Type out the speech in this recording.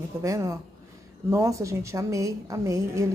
Tá vendo, ó? Nossa, gente, amei, amei. Ele